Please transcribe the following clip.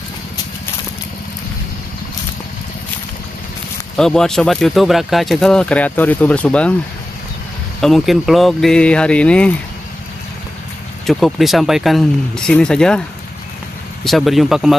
Buat sobat YouTube Raka Channel, kreator YouTuber Subang, mungkin vlog di hari ini cukup disampaikan di sini saja. Bisa berjumpa kembali.